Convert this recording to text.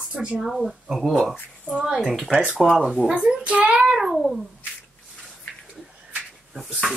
De aula. Ô, Gu, Oi. Tem que ir pra escola, Gu. Mas eu não quero. Não é possível.